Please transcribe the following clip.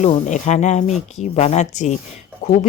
এখানে আমি কি বানাচ্ছি, খুবই।